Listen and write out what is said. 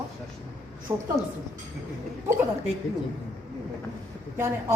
Şokta mısın? Bu kadar bekliyorum. Yani.